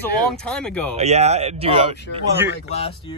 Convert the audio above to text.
A long time ago. Yeah, dude. Oh, sure. What, like last year?